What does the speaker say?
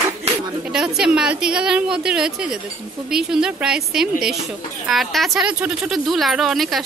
এটা হচ্ছে মাল্টি কালারের মধ্যে রয়েছে, যে দেখুন খুবই সুন্দর, প্রাইস সেম 150। আর তাছাড়া ছোট ছোট দুল আরো অনেক।